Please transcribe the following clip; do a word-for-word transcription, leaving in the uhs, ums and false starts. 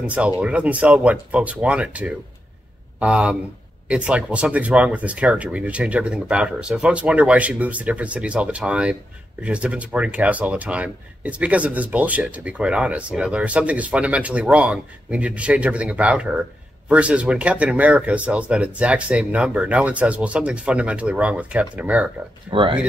Sell well. It doesn't sell what folks want it to. Um, it's like, well, something's wrong with this character. We need to change everything about her. So folks wonder why she moves to different cities all the time, or she has different supporting casts all the time. It's because of this bullshit, to be quite honest. You know, there's something is fundamentally wrong. We need to change everything about her. Versus when Captain America sells that exact same number, no one says, well, something's fundamentally wrong with Captain America. Right. We